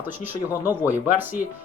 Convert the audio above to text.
Точніше, його нової версії.